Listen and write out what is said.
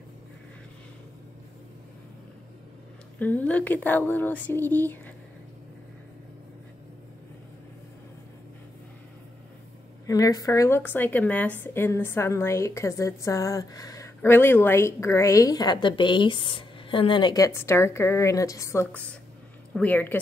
Look at that little sweetie. And her fur looks like a mess in the sunlight because it's a really light gray at the base, and then it gets darker and it just looks weird because